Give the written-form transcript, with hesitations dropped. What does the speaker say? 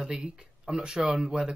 League. I'm not sure on where the